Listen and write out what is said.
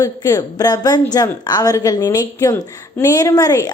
பிரபஞ்சம் அவர்கள் நினைக்கும் நேர்மறை.